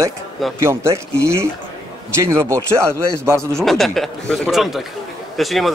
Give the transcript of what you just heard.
No. Piątek i dzień roboczy, ale tutaj jest bardzo dużo ludzi. To jest początek. Jeszcze nie ma.